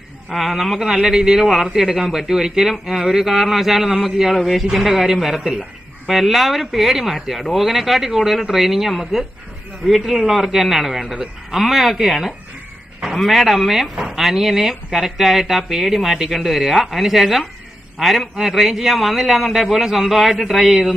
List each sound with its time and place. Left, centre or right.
0.3 s a man's voice: centre